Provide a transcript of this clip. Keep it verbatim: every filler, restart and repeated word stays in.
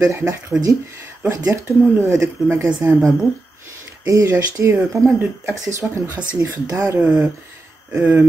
البارح mercredi رحت directement لهذاك le magasin Babou et j'ai acheté pas mal d'accessoires كانوا خاصيني في الدار.